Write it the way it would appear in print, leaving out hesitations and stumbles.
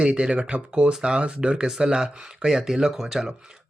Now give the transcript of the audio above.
રીતે, એટલે કે ઠપકો, સાહસ, ડર કે સલાહ, કયા તે લખો. ચાલો.